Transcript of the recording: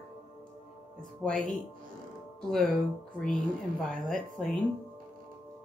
With white, blue, green, and violet flame.